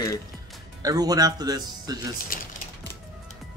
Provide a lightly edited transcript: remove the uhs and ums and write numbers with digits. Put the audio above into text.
Everyone after this is just.